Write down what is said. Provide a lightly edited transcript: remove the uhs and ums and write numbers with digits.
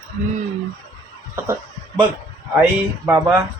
आता बघ, आई बाबा.